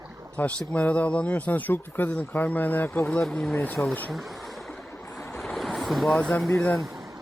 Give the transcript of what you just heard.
Taşlık merada avlanıyorsanız çok dikkat edin. Kaymayan ayakkabılar giymeye çalışın. Su bazen birden